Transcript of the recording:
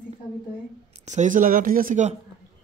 सिक्का भी तो है। सही से लगा, ठीक है सिक्का।